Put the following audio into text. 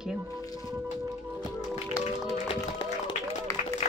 You.